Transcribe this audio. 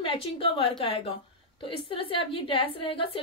Matching का work आएगा। तो इस तरह से आप ये ड्रेस रहेगा।